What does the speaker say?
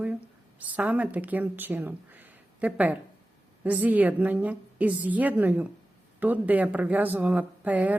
Саме таким чином. Тепер з'єднання і з'єдную тут, де я пров'язувала.